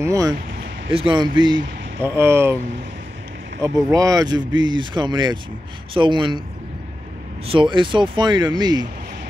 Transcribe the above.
One, it's gonna be a barrage of bees coming at you. So it's so funny to me.